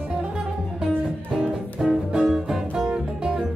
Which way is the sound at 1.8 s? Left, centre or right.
Centre.